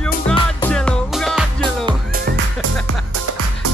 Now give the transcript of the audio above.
Un angelo, un angelo!